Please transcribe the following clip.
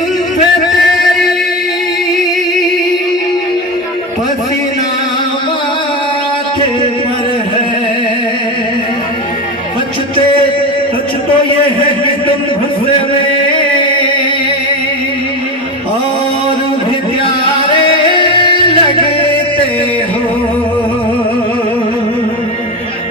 जुल्फे तेरी, पसीना माथे पर है। सच तो ये है कि तुम गुस्से में और भी प्यारे लगते हो।